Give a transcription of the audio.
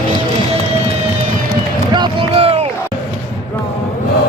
Bravo Leo!